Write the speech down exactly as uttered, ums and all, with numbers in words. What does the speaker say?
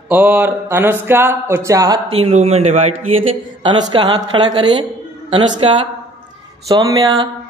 और अनुष्का और चाहत तीन रूम में डिवाइड किए थे। अनुष्का हाथ खड़ा करे, अनुष्का, सौम्या।